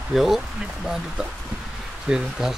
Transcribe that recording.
Joo, nyt mä siirryn tähän.